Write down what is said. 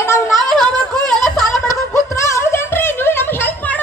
ನಾವೇ ಹೋಗ್ಬೇಕು, ಎಲ್ಲ ಸಾಲ ಮಾಡ್ಕೊಂಡ್ ಕೂತ್ರ ಹೌದೇನ್ರಿ? ನೀವು ನಮ್ಗೆ ಹೆಲ್ಪ್.